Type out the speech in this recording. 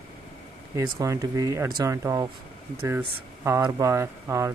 is going to be adjoint of this R by R.